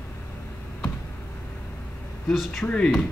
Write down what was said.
This tree.